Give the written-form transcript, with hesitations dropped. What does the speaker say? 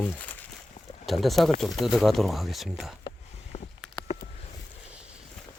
잔대싹을 좀 뜯어가도록 하겠습니다.